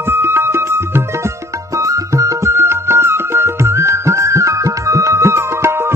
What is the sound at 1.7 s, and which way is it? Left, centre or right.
Music, right.